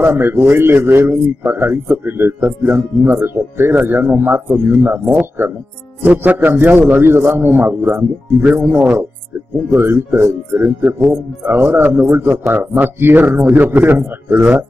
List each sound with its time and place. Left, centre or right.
0.0 s a man's voice: right